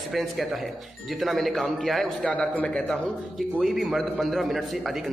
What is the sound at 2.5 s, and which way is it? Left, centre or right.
Speech, left.